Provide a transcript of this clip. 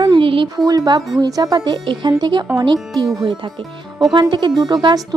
Lily ফুল বা ভুঁই চাপাতে এখান থেকে অনেক টিউব হয়ে থাকে। ওখান থেকে দুটো গাছ।